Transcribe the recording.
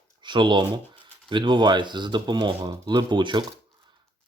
шолому відбувається за допомогою липучок.